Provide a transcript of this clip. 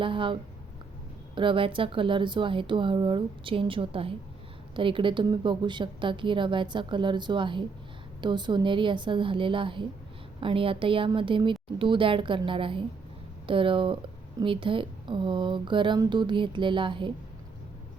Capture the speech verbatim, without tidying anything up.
हा रव्याचा कलर जो आहे तो हळूहळू चेंज होत आहे. तर इकडे तुम्ही बघू शकता की रव्याचा कलर जो आहे तो सोनेरी असा झालेला आहे. आणि आता यामध्ये मी दूध ॲड करणार आहे. तर मी इथे गरम दूध घेतलेलं आहे.